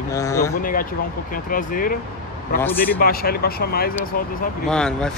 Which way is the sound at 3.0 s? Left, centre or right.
Left.